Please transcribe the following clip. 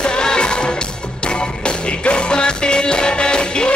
Y compartir la energía.